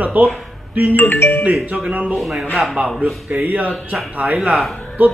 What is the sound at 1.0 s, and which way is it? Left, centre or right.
Speech, left.